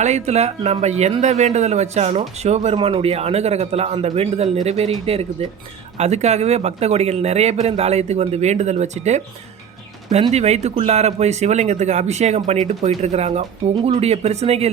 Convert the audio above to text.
ஆலயத்தில் நம்ம எந்த வேண்டுதல் வச்சாலும் சிவபெருமானுடைய அனுகிரகத்தில் அந்த வேண்டுதல் நிறைவேறிக்கிட்டே இருக்குது. அதுக்காகவே பக்த கோடிகள் நிறைய பேர் இந்த ஆலயத்துக்கு வந்து வேண்டுதல் வச்சுட்டு நந்தி வயிற்றுக்குள்ளார போய் சிவலிங்கத்துக்கு அபிஷேகம் பண்ணிட்டு போயிட்டுருக்கிறாங்க. உங்களுடைய பிரச்சனைகள்.